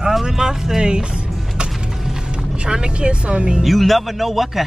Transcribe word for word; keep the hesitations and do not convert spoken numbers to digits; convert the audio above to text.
All in my face. Trying to kiss on me. You never know what could